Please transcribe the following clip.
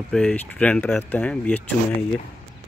पे स्टूडेंट रहते हैं, BHU में है ये।